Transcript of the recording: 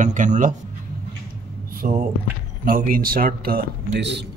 Cannula. So now we insert this.